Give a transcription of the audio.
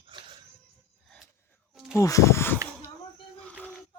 উফ।